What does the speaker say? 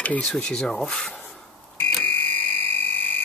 P switches off.